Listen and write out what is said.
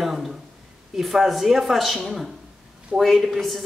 E fazer a faxina, ou ele precisa